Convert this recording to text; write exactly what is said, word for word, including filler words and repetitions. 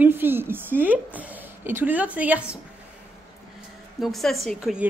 Une fille ici, et tous les autres, c'est des garçons. Donc ça, c'est le collier.